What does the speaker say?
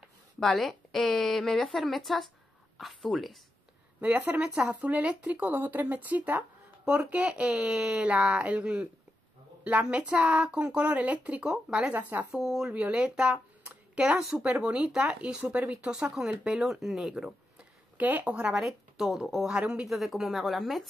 ¿Vale? Me voy a hacer mechas azules. Me voy a hacer mechas azul eléctrico, dos o tres mechitas, porque las mechas con color eléctrico, ¿vale? Ya sea azul, violeta, quedan súper bonitas y súper vistosas con el pelo negro. Que os grabaré todo. Os haré un vídeo de cómo me hago las mechas.